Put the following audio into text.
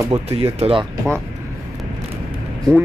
Bottiglietta d'acqua.